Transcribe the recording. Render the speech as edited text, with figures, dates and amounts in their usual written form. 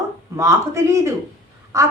మాకు తెలియదు. ఆ.